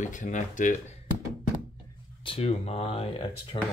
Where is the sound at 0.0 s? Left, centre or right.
Left.